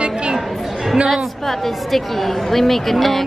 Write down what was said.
Sticky. No. That spot is sticky. We make an X.